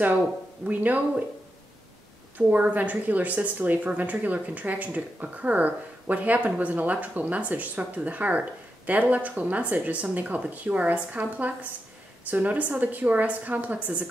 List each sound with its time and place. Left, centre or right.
0.7 s a woman's voice: right
2.3 s a woman's voice: right